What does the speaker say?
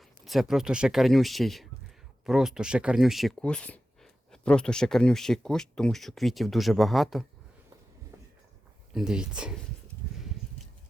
Це просто шикарнющий куст. Просто шикарнющий кущ, тому що квітів дуже багато. Дивіться.